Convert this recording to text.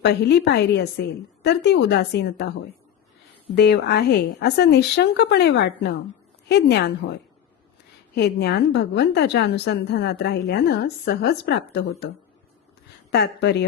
पहिली पायरी असेल तर ती उदासीनता होय. देव आहे असं निशंकपणे वाटणं हे ज्ञान होय. हे ज्ञान भगवंताच्या अनुसंधानात राहिल्यानं सहज प्राप्त होतं. तात्पर्य.